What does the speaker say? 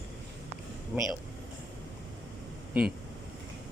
Milk.